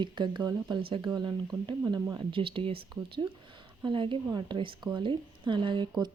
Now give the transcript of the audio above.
చిక్కగా కావాలా పలచగా కావాలనుకుంటే మనం అడ్జస్ట్ చేసుకోవచ్చు. అలాగే వాటర్ వేసుకోవాలి. అలాగే.